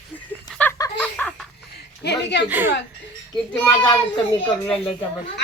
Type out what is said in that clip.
Helicopter. किती माझा कमी करून राहिले त्या बघ.